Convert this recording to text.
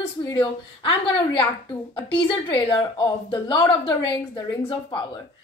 This video, I'm gonna react to a teaser trailer of The Lord of the Rings, The Rings of Power.